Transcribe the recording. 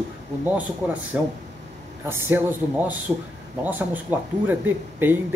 O nosso coração, as células da nossa musculatura dependem.